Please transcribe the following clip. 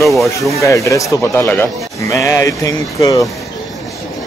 Washroom का address तो पता लगा। मैं I think.